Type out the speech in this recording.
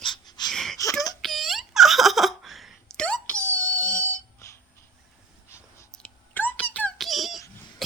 টুকি টুকি টুকি টুকি।